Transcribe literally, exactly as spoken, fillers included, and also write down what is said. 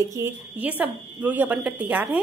देखिए ये सब लोइयाँ बनकर तैयार हैं।